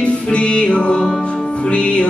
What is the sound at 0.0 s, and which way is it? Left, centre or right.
Music, left.